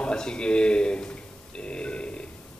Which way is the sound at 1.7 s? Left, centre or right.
Left.